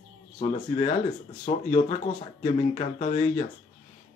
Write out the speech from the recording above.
Son las ideales. Y otra cosa que me encanta de ellas,